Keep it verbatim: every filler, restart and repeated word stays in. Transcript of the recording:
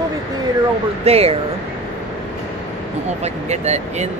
Movie theater over there. I don't know if I can get that in.